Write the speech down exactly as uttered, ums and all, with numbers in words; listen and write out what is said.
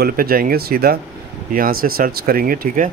Google पे जाएंगे, सीधा यहाँ से सर्च करेंगे, ठीक है।